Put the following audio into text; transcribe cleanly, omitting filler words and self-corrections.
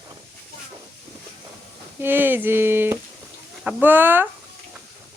এই যে আব্বু।